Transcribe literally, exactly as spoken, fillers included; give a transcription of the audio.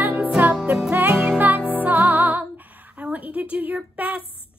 Out there playing that song. I want you to do your best.